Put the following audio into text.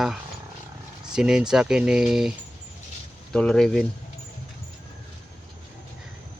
Sinend sa akin ni Tol Raven.